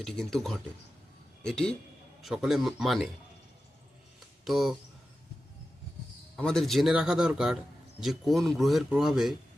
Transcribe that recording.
এটি কিন্তু ঘটে, এটি সকলে মানে। তো আমাদের জেনে রাখা দরকার যে কোন গ্রহের প্রভাবে।